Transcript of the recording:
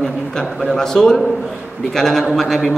Yang ingkar kepada Rasul di kalangan umat Nabi.